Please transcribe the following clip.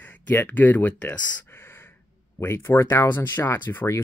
Get good with this. Wait for 1,000 shots before you